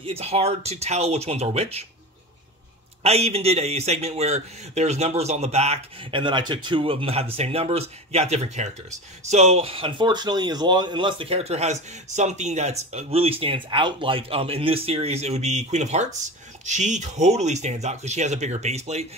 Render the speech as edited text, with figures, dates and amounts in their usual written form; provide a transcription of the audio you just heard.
It's hard to tell which ones are which. I even did a segment where there's numbers on the back, and then I took two of them that had the same numbers, you got different characters. So, unfortunately, unless the character has something that really stands out, like in this series, it would be Queen of Hearts. She totally stands out because she has a bigger base plate.